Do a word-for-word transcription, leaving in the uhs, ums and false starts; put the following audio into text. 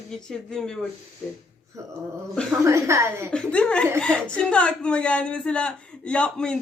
Geçirdiğim bir vakitti. Oo, yani. Değil mi? Şimdi aklıma geldi. Mesela yapmayın.